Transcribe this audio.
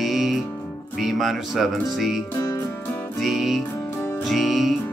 B minor 7, C, D, G,